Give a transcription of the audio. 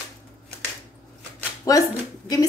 Give me